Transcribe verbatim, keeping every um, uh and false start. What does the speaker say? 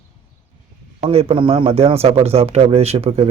வாங்க, இப்போ நம்ம மத்தியானம் சாப்பாடு சாப்பிட்டு அப்படியே ஷிப்புக்கு.